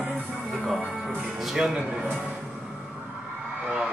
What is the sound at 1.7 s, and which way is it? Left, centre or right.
Speech, centre.